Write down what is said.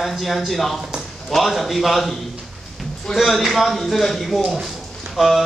安静安静哦！我要讲第八题。这个第八题这个题目，。